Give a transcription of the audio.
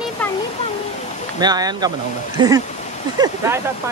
पानी पानी। मैं आयन का बनाऊंगा।